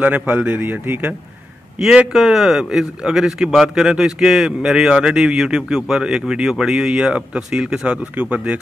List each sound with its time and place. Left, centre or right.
0.0 s a man's voice: right
0.6 s speech: right
2.1 s a man's voice: centre